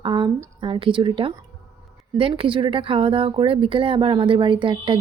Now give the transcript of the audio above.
আম আর খিচুড়িটা। দেন খিচুড়িটা খাওয়া দাওয়া করে বিকেলে আবার আমাদের বাড়িতে একটা